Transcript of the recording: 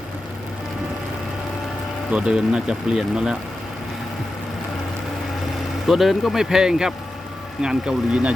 ตัวเดินน่าจะเปลี่ยนมาแล้ว ตัวเดินก็ไม่แพงครับ งานเกาหลีนะ